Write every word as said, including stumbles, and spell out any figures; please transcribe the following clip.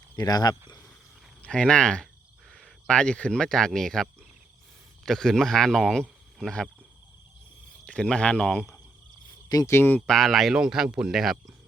นี่นะครับ ให้หน้า ปลาจะขึ้นมาจากนี่ครับ จะขึ้นมาหาหนองนะครับ ขึ้นมาหาหนอง จริง ๆ ปลาไหลลงทางพุ่นได้ครับ